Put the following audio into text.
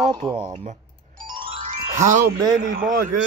Problem? How many more?